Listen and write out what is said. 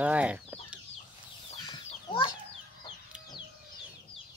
ย